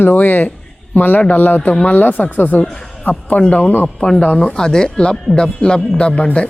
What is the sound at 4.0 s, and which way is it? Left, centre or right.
Speech, centre.